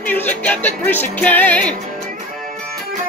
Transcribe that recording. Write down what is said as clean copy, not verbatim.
Music at the Greasy Cane.